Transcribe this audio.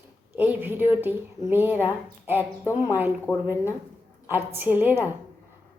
এই ভিডিওটি মেয়েরা একদম মাইন্ড করবেন না, আর ছেলেরা।